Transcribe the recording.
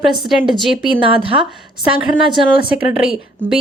President JP നാഥ, സംഘടനാ general secretary B.